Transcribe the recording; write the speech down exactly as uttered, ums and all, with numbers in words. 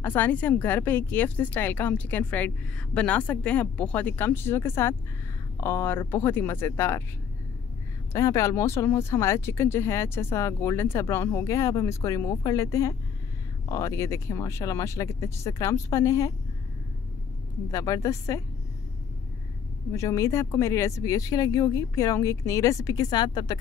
आसानी से हम घर पे ही के F C style का हम चिकन फ्राइड बना सकते हैं बहुत ही कम चीज़ों के साथ और बहुत ही मज़ेदार। तो यहाँ पे ऑलमोस्ट ऑलमोस्ट हमारा चिकन जो है अच्छा सा गोल्डन सा ब्राउन हो गया है। अब हम इसको रिमूव कर लेते हैं। और ये देखें माशाल्लाह माशाल्लाह कितने अच्छे से क्रम्स बने हैं, ज़बरदस्त से। मुझे उम्मीद है आपको मेरी रेसिपी अच्छी लगी होगी। फिर आऊँगी एक नई रेसिपी के साथ, तब तक।